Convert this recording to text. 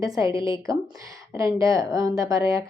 സൈഡിലേക്കും രണ്ട് എന്താ പറയുക.